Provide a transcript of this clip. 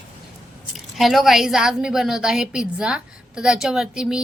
Hello guys, आज मी बनवत आहे पिझ्झा. तर त्याच्यावरती मी